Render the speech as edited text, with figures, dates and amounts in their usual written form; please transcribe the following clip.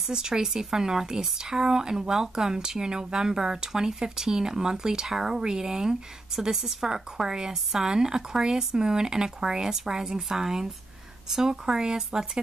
This is Tracy from Northeast Tarot, and welcome to your November 2015 monthly tarot reading. So this is for Aquarius Sun, Aquarius Moon, and Aquarius Rising signs. So Aquarius, let's get